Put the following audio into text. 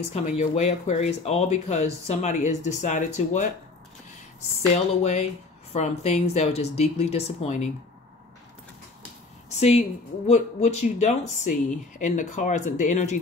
Coming your way, Aquarius, all because somebody has decided to what? Sail away from things that were just deeply disappointing. See, what you don't see in the cards and the energy.